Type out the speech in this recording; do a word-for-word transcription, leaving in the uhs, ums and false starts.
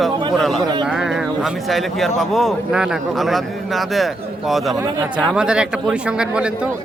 উপরওয়ালা। উপরওয়ালা, হ্যাঁ, হ্যাঁ, অবশ্যই। আমি চাইলে কি আর পাবো? না না, কখনোই না। আল্লাহ যদি না দেয় পাওয়া যাবে না। আচ্ছা, আমাদের একটা পরিসংখ্যান বলেন তো।